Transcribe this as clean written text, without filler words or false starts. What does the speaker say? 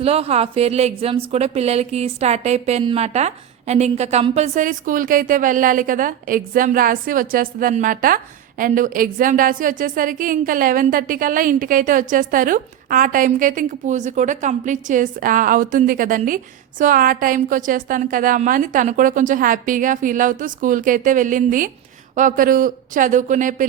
లో half yearly exams కూడా పిల్లలకి స్టార్ట్ అయిపోయాయి అనమాట. అండ్ ఇంకా కంపల్సరీ స్కూల్కి అయితే వెళ్ళాలి కదా, ఎగ్జామ్ రాసి వచ్చేస్తుంది అనమాట. అండ్ ఎగ్జామ్ రాసి వచ్చేసరికి ఇంకా 11:30 కల్లా ఇంటికైతే వచ్చేస్తారు. ఆ టైంకి అయితే ఇంకా పూజ కూడా కంప్లీట్ చేసి అవుతుంది కదండి. సో ఆ టైంకి వచ్చేస్తాను కదా అమ్మ అని తను కూడా కొంచెం హ్యాపీగా ఫీల్ అవుతూ స్కూల్కి అయితే వెళ్ళింది. ఒకరు చదువుకునే పిల్లలు.